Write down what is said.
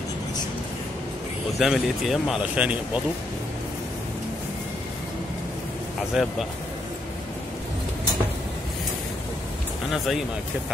قدام ال ATM علشان يقبضوا. عذاب بقى. أنا زي ما أكدت.